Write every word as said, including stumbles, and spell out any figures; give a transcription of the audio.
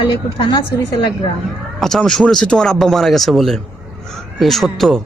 কালিয়াকৈর থানা, চুরিচালা গ্রাম। আচ্ছা, আমি শুনেছি তোমার আব্বা মারা গেছে বলে, এ সত্য?